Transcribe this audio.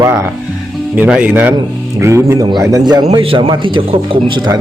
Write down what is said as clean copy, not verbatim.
ว่า เมียนมาเองนั้น หรือมินอ่องหลายนั้นยังไม่สามารถที่จะควบคุมสถาน